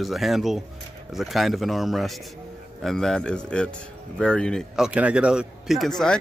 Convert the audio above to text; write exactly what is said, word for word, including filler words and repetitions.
There's a handle, there's a kind of an armrest, and that is it. Very unique. Oh, can I get a peek inside?